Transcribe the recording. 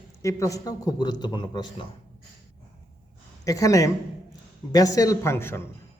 এই প্রশ্ন খুব গুরুত্বপূর্ণ প্রশ্ন। এখানে বেসেল ফাংশন।